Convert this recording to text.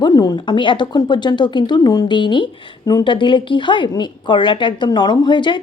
নুন। আমি এতক্ষণ পর্যন্ত কিন্তু নুন দিইনি। নুনটা দিলে কি হয়, করলাটা একদম নরম হয়ে যায়।